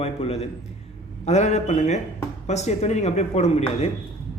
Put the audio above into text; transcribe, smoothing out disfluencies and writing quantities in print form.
வாய்ப்பு உள்ளது. அதெல்லாம் என்ன பண்ணுங்கள், ஃபஸ்ட்டு எடுத்தோடனே நீங்கள் அப்படியே போட முடியாது.